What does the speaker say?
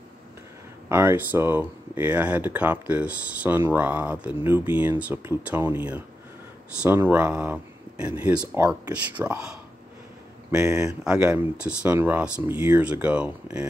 All right, so yeah, I had to cop this Sun Ra, the Nubians of Plutonia, Sun Ra and his orchestra. Man, I got into Sun Ra some years ago, and